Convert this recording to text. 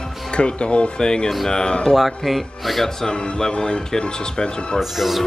Coat the whole thing in black paint. I got some leveling kit and suspension parts going on.